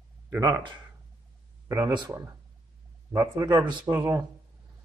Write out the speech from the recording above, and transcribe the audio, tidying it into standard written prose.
Do not go down this one. Not for the garbage disposal.